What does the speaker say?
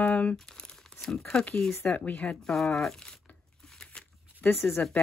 Some cookies that we had bought. This is a